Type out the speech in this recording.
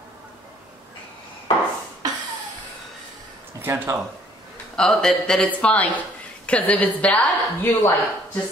I can't tell. Oh, that it's fine. Because if it's bad, you like just.